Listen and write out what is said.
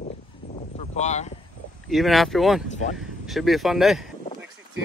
For par. Even after one. It's fun. Should be a fun day. 62.